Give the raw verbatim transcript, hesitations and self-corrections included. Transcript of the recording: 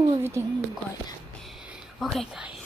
Everything got. Okay, guys.